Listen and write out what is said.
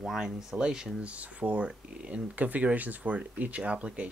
Wine installations for in configurations for each application.